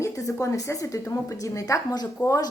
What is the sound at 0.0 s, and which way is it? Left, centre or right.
A woman's voice, left.